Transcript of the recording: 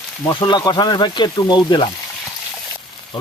মশলা কষানোর ফাঁকে একটু মৌ দিলাম।